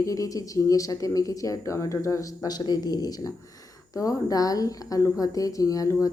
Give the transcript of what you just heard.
দিয়েছি, ঝিঙের সাথে মেখেছি আর টমেটোটা তার সাথে দিয়ে দিয়েছিলাম। তো ডাল আলু ভাতে, ঝিঙে আলু ভাতে।